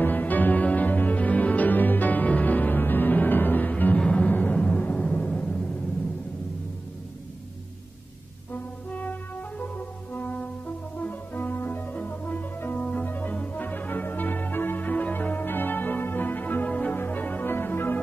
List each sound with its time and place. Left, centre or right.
0.0 s music: left
4.0 s music: left
9.6 s french horn: left
11.0 s music: left
13.0 s brass instrument: left
13.3 s music: left
17.5 s music: left